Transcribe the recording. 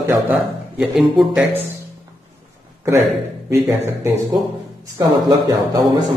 क्या होता है, या input tax credit भी कह सकते हैं इसको। इसका मतलब क्या होता है वो मैं।